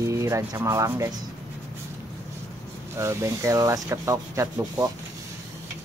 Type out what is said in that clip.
Rancamalang guys. Bengkel las ketok cat duko.